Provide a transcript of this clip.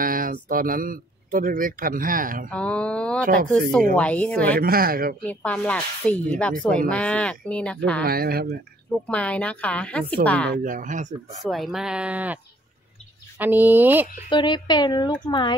ตอนนั้นต้นเล็กๆ1,500ครับ อ๋อ แต่คือสวยใช่ไหม สวยมากครับ มีความหลากสีแบบสวยมากนี่นะคะ ลูกไม้นะครับเนี่ย ลูกไม้นะคะ50 บาท ยาว50 บาท สวยมาก อันนี้ ตัวนี้เป็นลูกไม้